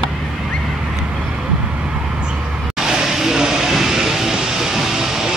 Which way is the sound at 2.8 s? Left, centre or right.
Centre.